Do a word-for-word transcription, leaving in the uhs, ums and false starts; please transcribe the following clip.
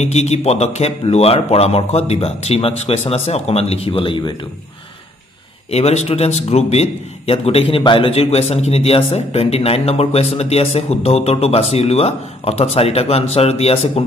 কি কি পদক্ষেপ লোৱাৰ পৰামৰ্শ দিবা? Three marks question আছে, অকণমান লিখিব লাগিব এইটো। এইবাৰ ষ্টুডেণ্টছ, গ্ৰুপ বিত ইয়াত গোটেইখিনি বায়'লজিৰ কুৱেশ্যনখিনি দিয়া আছে। Twenty nine number কুৱেশ্যনত দিয়া আছে, শুদ্ধ উত্তৰটো বাছি উলিওৱা, অৰ্থাৎ চাৰিটাকৈ আনচাৰ দিয়া আছে। কোনটো।